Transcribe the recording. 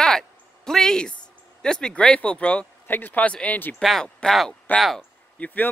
Please. Just be grateful, bro. Take this positive energy. Bow, bow, bow. You feel